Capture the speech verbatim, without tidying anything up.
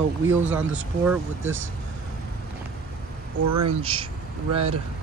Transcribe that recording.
Wheels on the Sport with this orange red.